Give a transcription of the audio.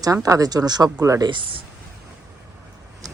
চান তাদের জন্য সবগুলা ড্রেস।